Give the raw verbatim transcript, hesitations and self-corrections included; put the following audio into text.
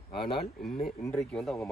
ஆனால் இன்னும் இன்றைக்கு வந்து அவங்க.